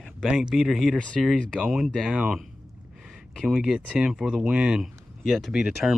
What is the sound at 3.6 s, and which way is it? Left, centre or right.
Speech, centre.